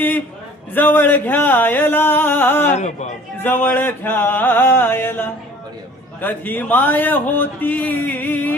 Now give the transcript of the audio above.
जवळ घ्यायला, जवळ घ्यायला. कधी माय होती.